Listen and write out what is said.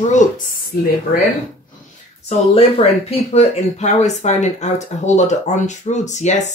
Truths, Libran. So Libran, people in power is finding out a whole lot of untruths. Yes,